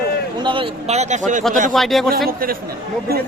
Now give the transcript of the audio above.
ওনারা বাজার কতটুকু idea করছেন? মুখ থেকে শুনেন।